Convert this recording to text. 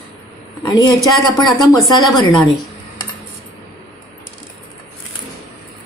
आणि ह्याच्यात आपण आता मसाला भरणार आहे.